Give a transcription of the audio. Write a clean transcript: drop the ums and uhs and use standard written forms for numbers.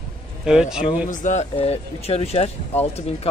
Evet, şimdi Arabamızda üçer üçer 6000K.